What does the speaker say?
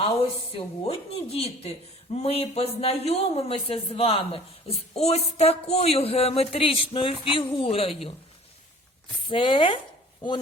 А ось сьогодні, діти, ми познайомимося з вами з ось такою геометричною фігурою. Це у